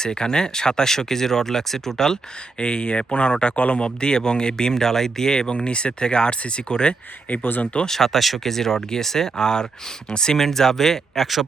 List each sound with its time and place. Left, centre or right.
0.0 s speech: left
2.6 s speech: left
7.9 s speech: centre; by 10.3 s left
10.3 s speech: centre